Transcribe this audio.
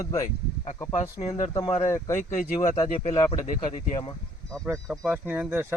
ભાઈ, આ કપાસની અંદર તમારે કઈ કઈ જીવાત આજે પહેલા આપણે દેખાતી હતી આમાં? આપણે કપાસની અંદર.